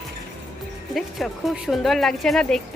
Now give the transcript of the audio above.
দেখছো খুব সুন্দর লাগছে না দেখতে?